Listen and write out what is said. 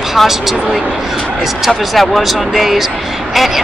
positively, as tough as that was on days. And